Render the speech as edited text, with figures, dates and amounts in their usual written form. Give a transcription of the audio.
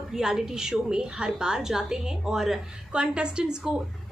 Reality show में हर बार जाते हैं और कॉन्टेस्टेंट्स को।